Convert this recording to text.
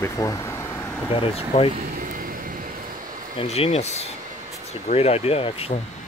Before, but that is quite ingenious. It's a great idea, actually.